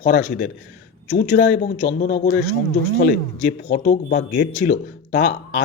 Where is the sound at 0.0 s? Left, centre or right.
Left.